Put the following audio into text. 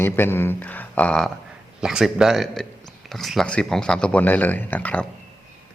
นี้เป็น หลักสิบได้ หลักสิบของ3ตัวบนได้เลยนะครับ